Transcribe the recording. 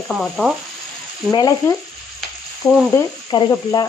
மாட்டோம். மிளகு, பூண்டு, கருவேப்பிலை.